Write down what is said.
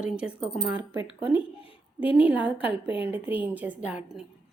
ఇంచెస్కి ఒక మార్క్ పెట్టుకొని దీన్ని ఇలా కలిపేయండి 3 ఇంచెస్ డాట్ని.